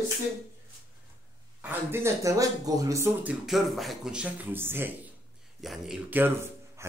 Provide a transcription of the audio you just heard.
نرسم عندنا توجه لصورة ال curve هيكون شكله إزاي. يعني ال curve.